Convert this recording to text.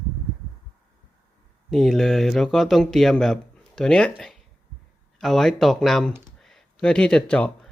นี่เลยเราก็ต้องเตรียมแบบตัวเนี้ย เอาไว้ตอกนำ เพื่อที่จะเจาะ